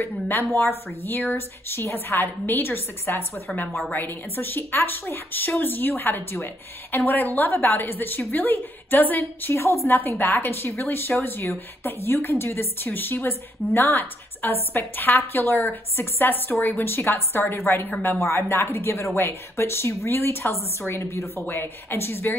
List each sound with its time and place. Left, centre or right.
0.0 s speech: left
3.4 s speech: left
9.5 s speech: left
9.9 s speech: left
21.4 s speech: left